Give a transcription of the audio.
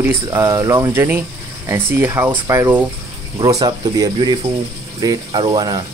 This long journey and see how Spyro grows up to be a beautiful red arowana.